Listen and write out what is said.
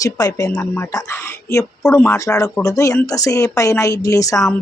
Chip అయిపోయిందనమాట. ఎప్పుడు మాట్లాడకూడదు, ఎంతసేపు అయినా ఇడ్లీ సాంబార్.